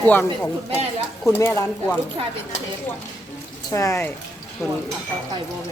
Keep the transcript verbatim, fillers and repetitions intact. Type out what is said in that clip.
กวงของ คุณแม่แล้ว คุณแม่ร้านกวง ลูกชายเป็นเชฟ ใช่คุณ กอไก่วอ